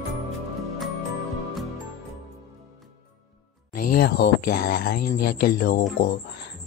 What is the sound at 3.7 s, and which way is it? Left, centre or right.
Music, left.